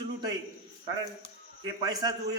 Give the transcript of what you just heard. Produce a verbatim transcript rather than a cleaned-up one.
लूट आहे. कारण हे पैसा जो.